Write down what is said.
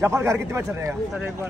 Japan घर कितनी बार चल रहेगा? सर एक बार।